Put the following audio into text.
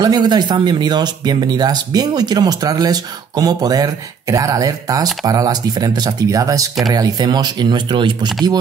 Hola amigos, ¿qué tal están? Bienvenidos, bienvenidas. Bien, hoy quiero mostrarles cómo poder crear alertas para las diferentes actividades que realicemos en nuestro dispositivo.